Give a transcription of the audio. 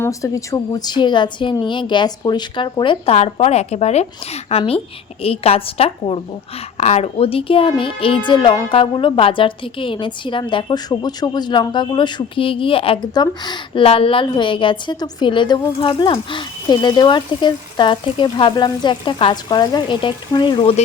সমস্ত কিছু গুছিয়ে গাছিয়ে নিয়ে গ্যাস পরিষ্কার করে তারপর একেবারে আমি এই কাজটা করব। আর ওদিকে আমি এই যে লঙ্কাগুলো বাজার থেকে এনেছিলাম, দেখো সবুজ সবুজ লঙ্কাগুলো শুকিয়ে গিয়ে একদম লাল লাল হয়ে গেছে। তো ফেলে দেবো ভাবলাম, ফেলে দেওয়ার থেকে তার থেকে ভাবলাম যে একটা কাজ করা যাক, এটা একটুখানি রোদে।